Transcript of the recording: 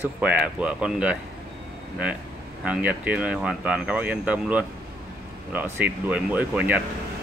Sức khỏe của con người. Đấy, hàng Nhật trên này hoàn toàn các bác yên tâm luôn. Lọ xịt đuổi muỗi của Nhật.